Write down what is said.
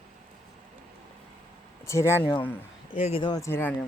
제라늄, 여기도 제라늄.